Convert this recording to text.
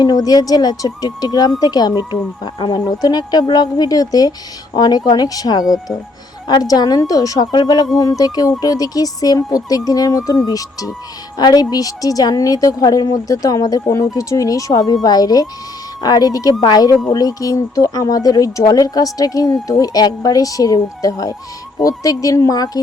নদিয়া জেলার ছোট্ট একটি গ্রাম থেকে আমি টুম্পা। আমার নতুন একটা ব্লগ ভিডিওতে অনেক অনেক স্বাগত। আর জানেন তো, সকালবেলা ঘুম থেকে উঠেও দেখি সেম প্রত্যেক দিনের মতন বৃষ্টি। আর এই বৃষ্টি জানেনই তো, ঘরের মধ্যে তো আমাদের কোনো কিছুই নেই, সবই বাইরে। আর এদিকে বাইরে বলেই কিন্তু আমাদের ওই জলের কাজটা কিন্তু ওই একবারেই সেরে উঠতে হয়। প্রত্যেক দিন মা।